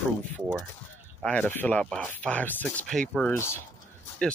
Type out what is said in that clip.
Approved for. I had to fill out about 5-6 papers. It's